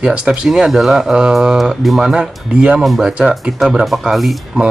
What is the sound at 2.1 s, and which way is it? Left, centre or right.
Speech, centre.